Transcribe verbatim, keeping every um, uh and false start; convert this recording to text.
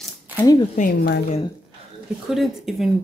Can you people imagine? We couldn't even.